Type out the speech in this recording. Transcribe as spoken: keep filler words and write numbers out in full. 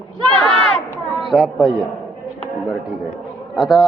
सात पाहिजे. बरं, ठीक आहे. आता.